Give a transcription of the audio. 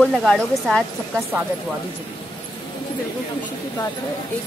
नगाड़ों के साथ सबका स्वागत हुआ बीजेपी। बिल्कुल खुशी की बात है। एक।